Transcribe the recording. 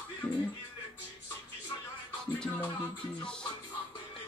Okay. City mortgages.